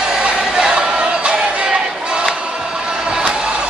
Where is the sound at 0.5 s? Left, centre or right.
Right.